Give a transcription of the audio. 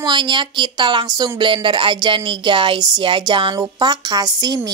Semuanya kita langsung blender aja nih guys ya. Jangan lupa kasih